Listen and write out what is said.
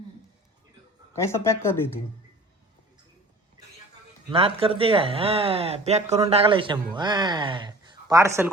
कैसा पॅक कर रही तू? नाद करते काय? हा, पॅक करून टाकलाय शंभू. हा, पार्सल.